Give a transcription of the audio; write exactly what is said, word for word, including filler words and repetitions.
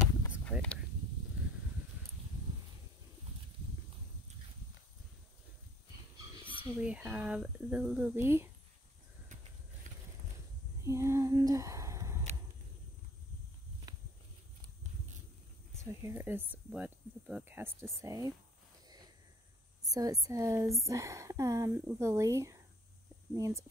That's quick. So we have the lily, and so here is what the book has to say. So it says, um, lily means